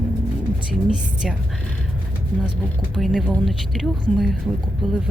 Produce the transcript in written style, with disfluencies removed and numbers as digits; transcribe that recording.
ці місця. У нас був купейний вагон на чотирьох, ми викупили.